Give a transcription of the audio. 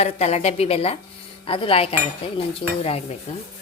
ಬರುತ್ತಲ್ಲ ಡಬ್ಬಿ ಬೆಲ್ಲ, ಅದು ಲಾಯ್ಕಾಗುತ್ತೆ. ಇನ್ನೊಂದು ಚೂರು ಆಗಬೇಕು.